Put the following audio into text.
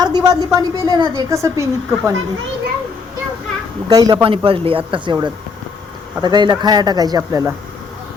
अर्धी बादली पाणी पिले ना ते, कसं पिन इतकं पाणी ते? गाईला पाणी पाजले आत्ताच एवढ्यात. आता गाईला खाया टाकायचे आपल्याला.